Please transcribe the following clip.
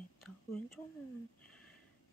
있다. 왼쪽 눈은.